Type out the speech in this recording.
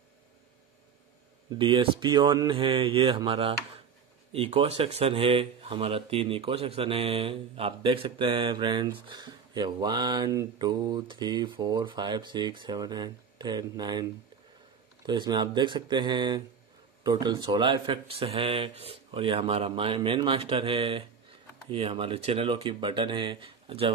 DSP on है। ये हमारा इको सेक्शन है, हमारा 3 इको सेक्शन है, आप देख सकते हैं फ्रेंड्स। ये 1 2 3 4 5 6 7 8 10 9। तो इसमें आप देख सकते हैं टोटल 16 इफेक्ट्स है। और ये हमारा मेन मास्टर है, ये हमारे चैनलों की बटन है। जब